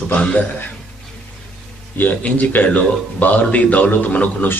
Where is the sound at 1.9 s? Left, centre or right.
Left.